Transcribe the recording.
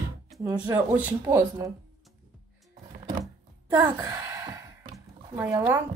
Но уже очень поздно. Так, моя лампа.